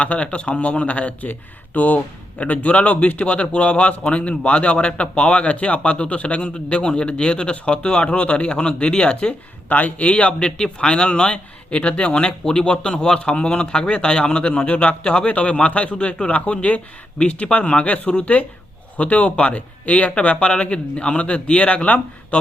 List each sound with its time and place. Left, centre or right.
0.0 s speech: left
9.6 s a man's voice: left
17.8 s speech: left